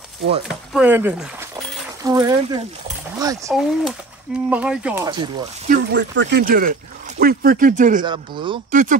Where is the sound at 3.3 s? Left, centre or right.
Centre.